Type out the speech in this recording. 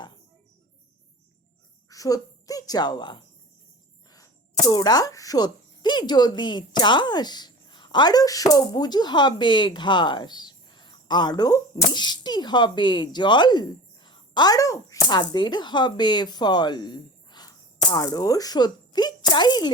সত্যি চাওয়া। তোরা সত্যি যদি চাস, আরো সবুজ হবে ঘাস, আরো মিষ্টি হবে জল, আরো স্বাদের হবে ফল, আরো সত্যি চাইলে।